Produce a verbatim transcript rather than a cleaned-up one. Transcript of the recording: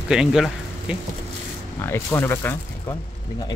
Ke angle lah. Okey. Ha, aircon di belakang, aircon dengan.